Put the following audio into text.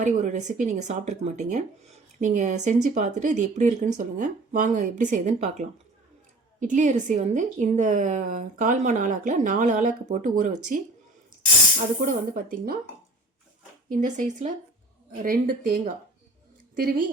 மாதிரி ஒரு ரெசிபி நீங்கள் சாப்பிட்ருக்க மாட்டீங்க. நீங்கள் செஞ்சு பார்த்துட்டு இது எப்படி இருக்குன்னு சொல்லுங்கள். வாங்க எப்படி செய்யுதுன்னு பார்க்கலாம். இட்லி அரிசி வந்து இந்த கால்மான ஆளாக்கில் 4 ஆளாக்கு போட்டு ஊற வச்சு அது கூட வந்து பார்த்திங்கன்னா இந்த சைஸில் 2 தேங்காய் திருவி.